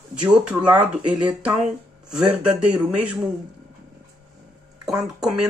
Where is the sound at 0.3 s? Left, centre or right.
Centre.